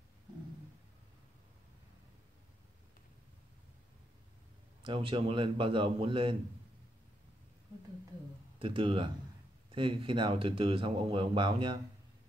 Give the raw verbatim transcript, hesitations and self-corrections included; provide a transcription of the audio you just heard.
Ừ. Thế ông chưa muốn lên, bao giờ ông muốn lên? Cứ từ từ. Từ từ à? Thế khi nào từ từ xong ông về ông báo nhá.